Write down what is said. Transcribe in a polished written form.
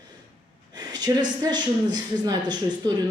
Через те, що ви знаєте, що історію.